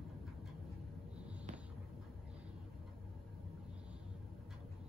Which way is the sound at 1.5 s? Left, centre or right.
Right.